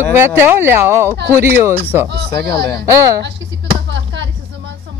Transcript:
Vai até olhar, ó, curioso, ó. Segue a lenda. Ah. Acho que esse piloto vai falar, cara, esses humanos são